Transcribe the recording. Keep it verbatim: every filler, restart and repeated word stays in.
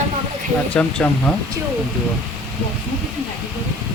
આ ચમચમ. હા, જુઓ.